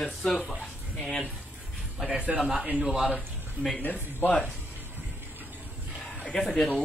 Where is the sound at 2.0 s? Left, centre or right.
Centre.